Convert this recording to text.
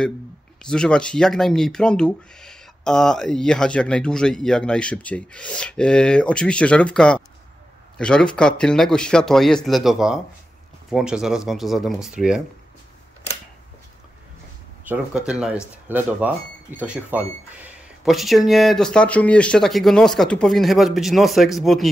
zużywać jak najmniej prądu, a jechać jak najdłużej i jak najszybciej. Oczywiście żarówka tylnego światła jest LEDowa. Włączę, zaraz Wam to zademonstruję. Żarówka tylna jest LEDowa i to się chwali. Właściciel nie dostarczył mi jeszcze takiego noska. Tu powinien chyba być nosek z błotnikiem.